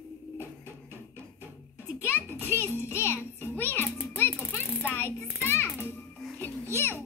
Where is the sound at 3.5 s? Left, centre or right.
Left.